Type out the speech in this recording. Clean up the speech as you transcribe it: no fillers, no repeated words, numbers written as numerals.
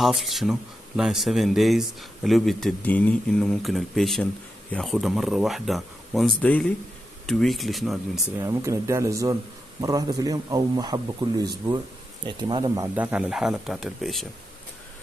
Half شنو life 7 days، اللي هو بتديني انه ممكن ال patient ياخدها مرة واحدة once daily to weekly شنو administration، يعني ممكن اديها للزول مرة واحدة في اليوم أو حبه كل أسبوع، اعتمادا بعد ذاك على الحالة بتاعت ال patient.